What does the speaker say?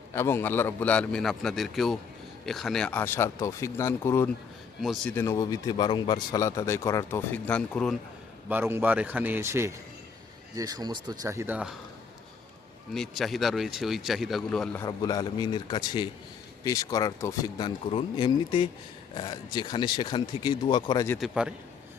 এবং আল্লাহ রাব্বুল আলামিন আপনাদেরকেও এখানে আসার তৌফিক দান করুন, মসজিদে নববীতে বারংবার সালাত আদায় করার তৌফিক দান করুন, বারংবার এখানে এসে যে সমস্ত চাহিদা, নিজ চাহিদা রয়েছে, ওই চাহিদাগুলো আল্লাহ রাব্বুল আলমিনের কাছে পেশ করার তৌফিক দান করুন। এমনিতে যেখানে সেখান থেকেই দোয়া করা যেতে পারে।